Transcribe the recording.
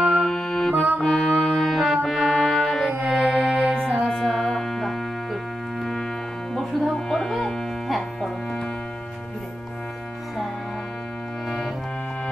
মা মা গা গা রে সা সা। বাহ, গুড। বসুধাও করবে? হ্যাঁ, করো। জুড়ে। সা।